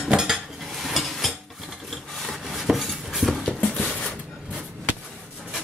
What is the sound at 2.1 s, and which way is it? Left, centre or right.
Rub, centre.